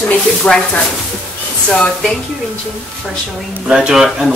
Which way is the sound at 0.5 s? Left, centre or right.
Left.